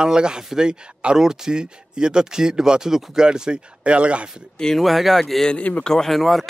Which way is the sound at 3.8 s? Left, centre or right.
Right.